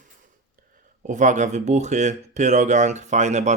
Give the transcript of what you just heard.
Uwaga, wybuchy, Pyrogang, fajne bardzo.